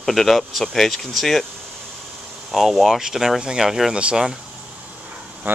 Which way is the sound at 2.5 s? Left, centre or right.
Centre.